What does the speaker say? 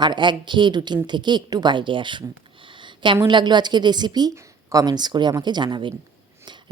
আর একঘেয়ে রুটিন থেকে একটু বাইরে আসুন। কেমন লাগলো আজকের রেসিপি কমেন্টস করে আমাকে জানাবেন।